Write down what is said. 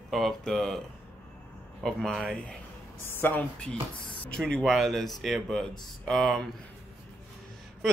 Of my Soundpeats truly wireless earbuds. First